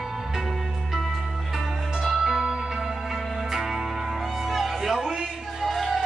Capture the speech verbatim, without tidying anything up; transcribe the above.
Happy Halloween!